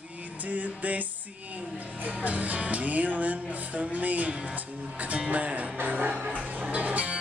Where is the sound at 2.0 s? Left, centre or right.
Right.